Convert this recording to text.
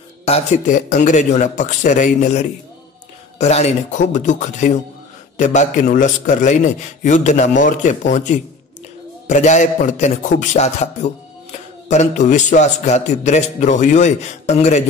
આથી તે અંગ્રેજોના પક્ષે રહીને લડી. રાણીને ખૂબ દુઃખ થયું. તે બાકીનું લશ્કર લઈને યુદ્ધના મોરચે પહોંચી. પ્રજાએ પણ તેને ખૂબ સાથ આપ્યો, પરંતુ વિશ્વાસઘાતી દેશદ્રોહીઓએ અંગ્રેજો